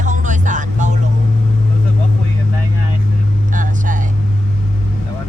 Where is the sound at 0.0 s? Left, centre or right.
Right.